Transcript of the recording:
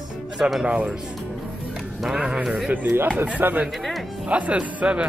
$7. 950. I said seven. I said seven.